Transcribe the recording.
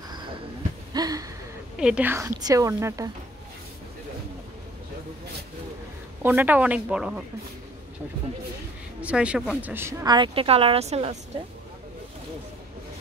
এটা হচ্ছে ওড়নাটা, ওড়নাটা অনেক বড় হবে। 650। আর একটা কালার আছে লাস্টে।